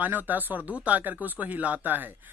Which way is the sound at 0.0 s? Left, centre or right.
Right.